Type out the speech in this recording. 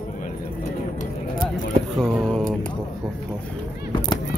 Xo'p.